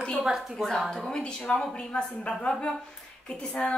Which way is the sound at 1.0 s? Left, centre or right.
Centre.